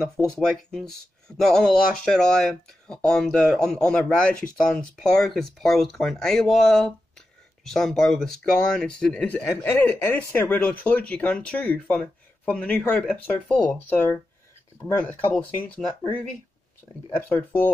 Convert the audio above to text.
The Force Awakens. No, on The Last Jedi, on the Rad, she stuns Poe because Poe was going AWOL. She stunned Poe with his gun. And it's the original trilogy gun too from the New Hope Episode 4. So remember, there's a couple of scenes from that movie. So, Episode 4.